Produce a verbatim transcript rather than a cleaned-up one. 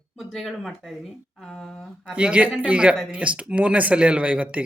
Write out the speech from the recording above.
ಮುದ್ರೆಗಳು ಮಾಡ್ತಾಯಿದ್ದೀನಿ. ಈಗ ಈಗ ಎಷ್ಟು, ಮೂರನೇ ಸಲ ಅಲ್ವಾ ಇವತ್ತಿಗೆ?